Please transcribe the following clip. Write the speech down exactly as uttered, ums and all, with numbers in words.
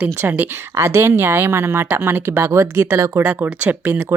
గుర్తించండి. అదే న్యాయం అన్నమాట. మనకి భగవద్గీతలో కూడా కూడా చెప్పింది కూడా.